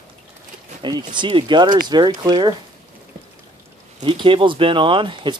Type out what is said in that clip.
And you can see the gutter is very clear. The heat cable's been on. It's